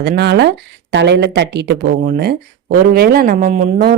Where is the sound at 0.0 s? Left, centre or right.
Right.